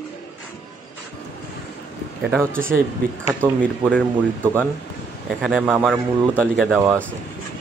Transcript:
এটা হচ্ছে সেই বিখ্যাত মিরপুরের মুড়ির দোকান। এখানে মামার মূল্য তালিকা দেওয়া আছে।